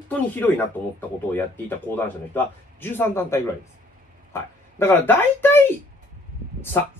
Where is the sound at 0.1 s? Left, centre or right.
Centre.